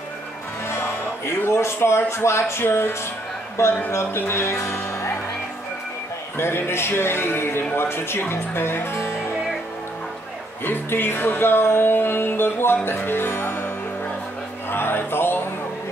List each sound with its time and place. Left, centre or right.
0.7 s music: left
4.2 s speech: left
6.3 s music: left
10.6 s music: left
12.8 s speech: left
14.7 s music: left